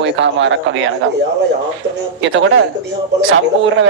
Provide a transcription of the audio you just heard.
එකමාරක් වගේ යනකම්. එතකොට සම්පූර්ණ.